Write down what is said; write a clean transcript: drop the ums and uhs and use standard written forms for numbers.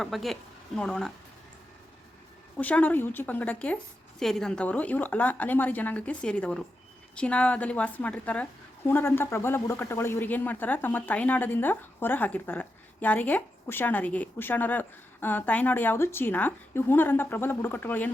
ಬಗ್ಗೆ ನೋಡೋಣ. ಕುಶಾಣರು ಯೂಚಿ ಪಂಗಡಕ್ಕೆ ಸೇರಿದಂಥವರು. ಇವರು ಅಲೆಮಾರಿ ಜನಾಂಗಕ್ಕೆ ಸೇರಿದವರು. ಚೀನಾದಲ್ಲಿ ವಾಸ ಮಾಡಿರ್ತಾರೆ. ಹೂಣರಂಥ ಪ್ರಬಲ ಬುಡಕಟ್ಟುಗಳು ಇವ್ರಿಗೆ ಏನು ಮಾಡ್ತಾರೆ? ತಮ್ಮ ತಾಯ್ನಾಡದಿಂದ ಹೊರ ಹಾಕಿರ್ತಾರೆ. ಯಾರಿಗೆ? ಕುಶಾಣರಿಗೆ. ಕುಶಾಣರ ತಾಯ್ನಾಡು ಯಾವುದು? ಚೀನಾ. ಇವು ಹೂಣರಂಥ ಪ್ರಬಲ ಬುಡಕಟ್ಟುಗಳು ಏನು